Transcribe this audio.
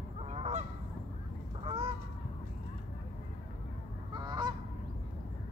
(no speech)